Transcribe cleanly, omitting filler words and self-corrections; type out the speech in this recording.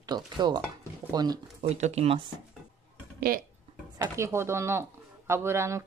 と今日はここに置いときます。で、先ほどの油抜